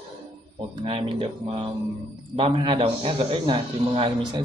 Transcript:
Một ngày mình được 32 đồng SRX này, thì một ngày thì mình sẽ.